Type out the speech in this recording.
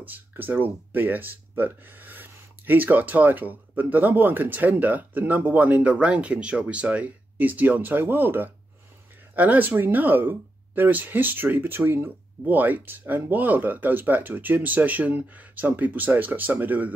Because they're all BS. But he's got a title. But the number one contender, the number one in the ranking, shall we say, is Deontay Wilder. And as we know, there is history between Whyte and Wilder. It goes back to a gym session. Some people say it's got something to do with